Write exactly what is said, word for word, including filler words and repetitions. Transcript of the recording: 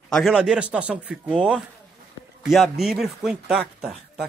A geladeira, a situação que ficou, e a Bíblia ficou intacta. Tá?